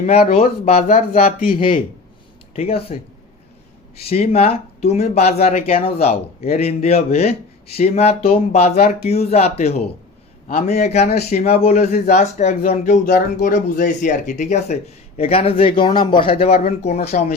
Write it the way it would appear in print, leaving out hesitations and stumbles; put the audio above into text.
সীমা রোজ বাজার জাতি হে, ঠিক আছে। সীমা তুমি বাজারে কেন যাও, এর হিন্দি হবে সীমা তুম বাজার কিউ যাতে হো। আমি এখানে সীমা বলেছি, জাস্ট একজনকে উদাহরণ করে বুঝাইছি আর কি, ঠিক আছে। এখানে যে কোনো নাম বসাইতে পারবেন, কোনো সমস্যা।